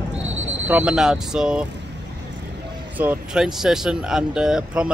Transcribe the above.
Promenade, so train station and promenade.